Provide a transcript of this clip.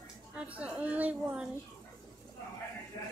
That's the only one.